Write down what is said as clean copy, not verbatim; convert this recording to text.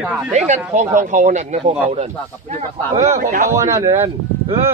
เด้นั่นของเขานั่น ของเขานั่น เออ ของเขาอันนั้นนั่น เอ